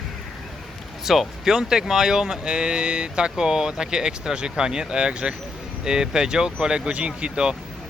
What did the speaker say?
Co? W piōntek majōm take ekstra rzykanie, tak jak żech pedzioł, kole godzinki do